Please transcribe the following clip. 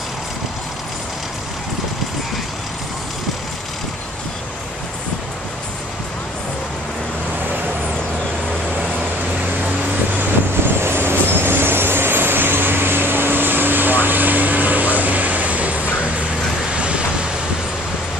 (no speech)